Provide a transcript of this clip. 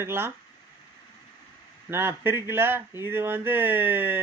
இருக்கலாம். நான் பிரிக்கல. இது வந்து.